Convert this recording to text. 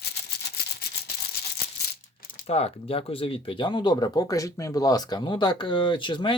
Так, дякую за відповідь. А ну добре, покажіть мені, будь ласка. Ну так, чи зменшиться